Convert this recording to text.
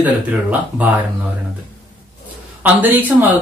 തലത്തിലുള്ള ഭാരം എന്ന് പറയുന്നത്. അന്തരീക്ഷ.